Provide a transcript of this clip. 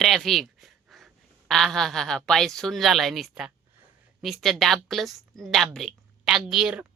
Traffic. आ हा हा हा, पाय सून झालाय निसता. निसतं दाब क्लच, दाब ब्रेक, टाक गिअर.